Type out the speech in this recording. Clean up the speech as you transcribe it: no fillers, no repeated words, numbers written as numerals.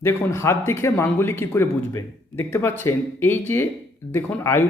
দেখুন, হাত দেখে মাঙ্গলিক কী করে বুঝবেন? দেখতে পাচ্ছেন এই যে দেখুন আয়ু।